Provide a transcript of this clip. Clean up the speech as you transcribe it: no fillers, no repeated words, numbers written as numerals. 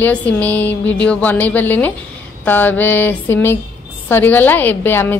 ସିମେଇ ଭିଡ଼ିଓ ବନେଇ ପାରିଲିନି। ତ ଏବେ ସିମେଇ ସରିଗଲା, ଏବେ ଆମେ।